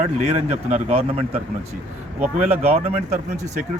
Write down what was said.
లేరని చెప్తున్నారు గవర్నమెంట్ తరపు నుంచి. ఒకవేళ గవర్నమెంట్ తరపు నుంచి సెక్యూరిటీ.